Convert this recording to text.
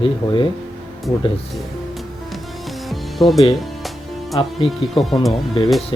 হয়ে উঠেছে। তবে আপনি কি কখনো ভেবেছেন?